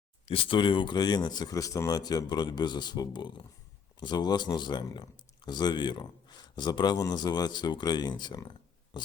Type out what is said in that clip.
Історія України – це хрестоматія боротьби за свободу, за власну землю, за віру, за право називатися українцями.